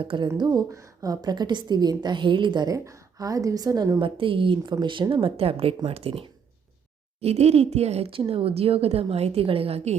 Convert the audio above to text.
4ರಂದು ಪ್ರಕಟಿಸ್ತೀವಿ ಅಂತ ಹೇಳಿದ್ದಾರೆ. ಆ ದಿವಸ ನಾನು ಮತ್ತೆ ಈ ಇನ್ಫಾರ್ಮೇಷನ್ನ ಮತ್ತೆ ಅಪ್ಡೇಟ್ ಮಾಡ್ತೀನಿ. ಇದೇ ರೀತಿಯ ಹೆಚ್ಚಿನ ಉದ್ಯೋಗದ ಮಾಹಿತಿಗಳಿಗಾಗಿ.